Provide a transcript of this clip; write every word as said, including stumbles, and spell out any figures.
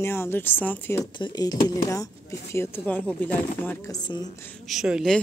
Ne alırsan fiyatı elli lira bir fiyatı var Hobby Life markasının. Şöyle.